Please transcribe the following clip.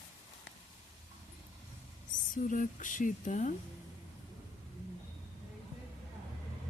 ಸುರಕ್ಷಿತ.